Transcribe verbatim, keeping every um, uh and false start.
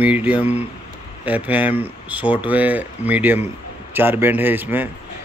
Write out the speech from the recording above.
Medium, F M, shortwave, medium, चार band है इसमें।